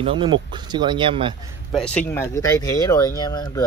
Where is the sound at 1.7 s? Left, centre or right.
Centre.